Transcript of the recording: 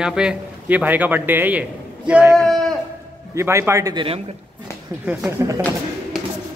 यहाँ पे ये भाई का बर्थडे है, ये भाई पार्टी दे रहे हैं हमको।